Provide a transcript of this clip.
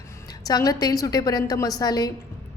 चांगलं तेल सुटेपर्यंत मसाले.